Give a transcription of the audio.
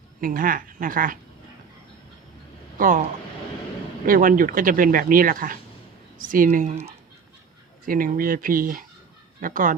15 นะคะ ก็ เลขวันหยุดก็จะเป็นแบบนี้แหละค่ะ 41 41 VIP แล้วก็